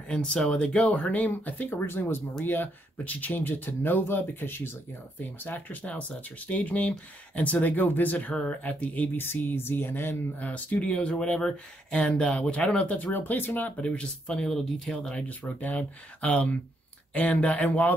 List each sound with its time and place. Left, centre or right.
0.1 s speech: centre; by 1.8 s left
1.9 s speech: left
2.4 s speech: left
5.4 s speech: left
9.1 s speech: left
10.4 s speech: left
12.3 s speech: left
13.1 s speech: left
13.7 s speech: left; by 15.1 s centre
15.1 s speech: left